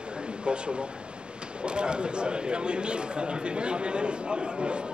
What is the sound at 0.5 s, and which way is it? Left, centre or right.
Speech, right.